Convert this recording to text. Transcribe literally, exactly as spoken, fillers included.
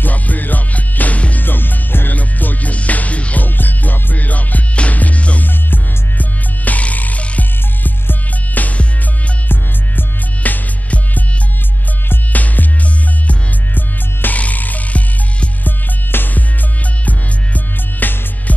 Drop it off, give me some. And for your sexy hoe, drop it off, give me some.